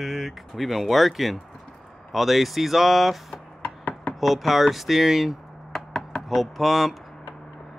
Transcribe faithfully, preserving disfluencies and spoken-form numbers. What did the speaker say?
We've been working. All the A C's off, whole power steering, whole pump.